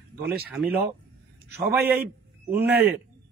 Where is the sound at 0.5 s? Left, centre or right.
Centre.